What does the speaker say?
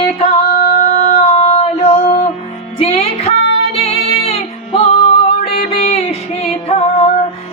কালো, যেখানে পড়বে সেথা।